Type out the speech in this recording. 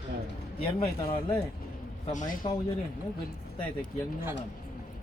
เขียนไว้ตลอดเลย สมัยเก่าอยู่นี่ยังเป็นใต้ตะเกียงอยู่นั่น